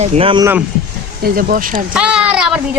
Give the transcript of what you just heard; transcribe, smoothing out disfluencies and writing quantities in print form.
নাম নাম। এই যে বসার। আরে আবার।